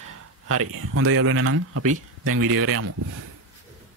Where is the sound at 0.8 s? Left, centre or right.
Right.